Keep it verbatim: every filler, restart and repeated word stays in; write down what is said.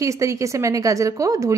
इस तरीके से मैंने गाजर को धो।